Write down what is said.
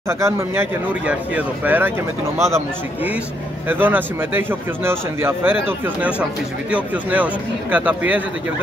Θα κάνουμε μια καινούργια αρχή εδώ πέρα και με την ομάδα μουσικής. Εδώ να συμμετέχει όποιος νέος ενδιαφέρεται, όποιος νέος αμφισβητεί, όποιος νέος καταπιέζεται και δεν